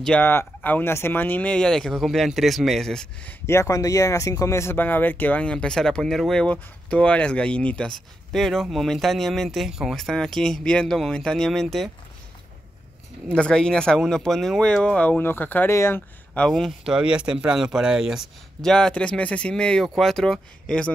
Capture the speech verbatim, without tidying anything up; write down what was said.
Ya a una semana y media de que cumplan tres meses. Ya cuando lleguen a cinco meses van a ver que van a empezar a poner huevo todas las gallinitas. Pero momentáneamente, como están aquí viendo, momentáneamente, las gallinas aún no ponen huevo, aún no cacarean, aún todavía es temprano para ellas. Ya tres meses y medio, cuatro, es donde